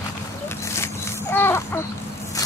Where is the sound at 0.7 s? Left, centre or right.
Centre.